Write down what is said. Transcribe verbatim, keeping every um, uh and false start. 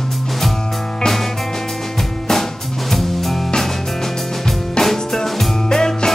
It's the edge.